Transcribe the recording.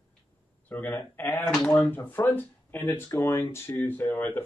So we're going to add 1 to front, and it's going to say, all right, the